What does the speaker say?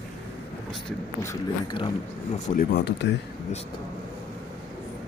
উপস্থিত মুসল্লিনা কেরাম নফল ইবাদতে ব্যস্ত।